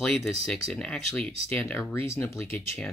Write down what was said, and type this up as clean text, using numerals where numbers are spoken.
Play this 6 and actually stand a reasonably good chance.